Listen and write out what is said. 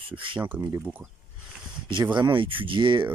Ce chien comme il est beau, quoi. J'ai vraiment étudié.